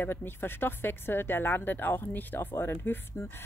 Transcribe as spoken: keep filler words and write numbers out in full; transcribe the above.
Der wird nicht verstoffwechselt, der landet auch nicht auf euren Hüften.